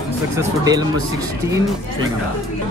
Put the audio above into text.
Successful day number 16. Chewing gum.